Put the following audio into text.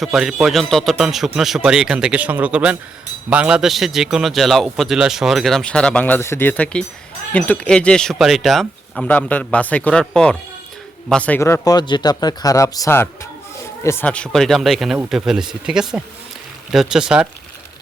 সুপারির প্রয়োজন তত টন শুকনো সুপারি এখান থেকে সংগ্রহ করবেন। বাংলাদেশে যে কোনো জেলা, উপজেলা, শহর, গ্রাম সারা বাংলাদেশে দিয়ে থাকি। কিন্তু এই যে সুপারিটা আমরা আপনার বাছাই করার পর যেটা আপনার খারাপ শার্ট, এই শার্ট সুপারিটা আমরা এখানে উঠে ফেলেছি, ঠিক আছে? এটা হচ্ছে শার্ট।